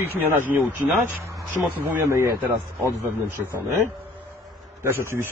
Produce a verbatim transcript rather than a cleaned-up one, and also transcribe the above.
Ich na razie nie ucinać. Przymocowujemy je teraz od wewnętrznej strony. Też oczywiście.